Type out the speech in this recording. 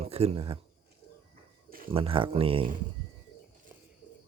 ขึ้นนะครับ มันหักนี่เอง